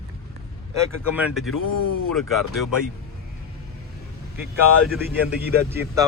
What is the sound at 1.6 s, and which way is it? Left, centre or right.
Speech, left.